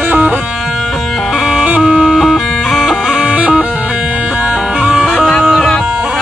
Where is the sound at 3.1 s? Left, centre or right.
Right.